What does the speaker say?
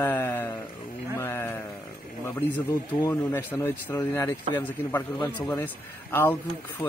Uma brisa de outono nesta noite extraordinária que tivemos aqui no Parque Urbano de São Lourenço, algo que foi.